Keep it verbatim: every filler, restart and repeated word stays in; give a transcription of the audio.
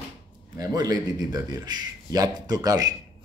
Nemoj Lady Di da diraš. Ja ti to kažem.